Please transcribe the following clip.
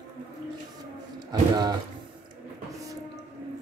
Ada.